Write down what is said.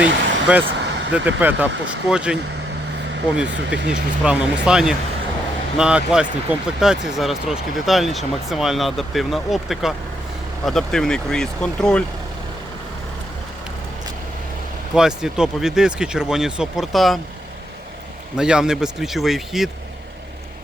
Без ДТП та пошкоджень, повністю в технічно справному стані. На класній комплектації, зараз трошки детальніше, максимальна адаптивна оптика, адаптивний круїз-контроль, класні топові диски, червоні сопорта, наявний безключовий вхід.